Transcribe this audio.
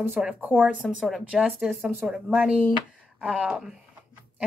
Some sort of court, some sort of justice, some sort of money. And